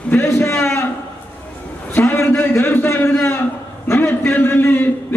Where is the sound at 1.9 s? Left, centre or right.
Left.